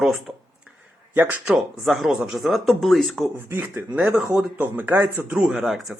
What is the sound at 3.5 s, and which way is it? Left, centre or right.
Speech, right.